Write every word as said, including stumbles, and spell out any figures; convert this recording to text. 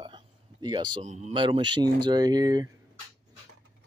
You got some metal machines right here.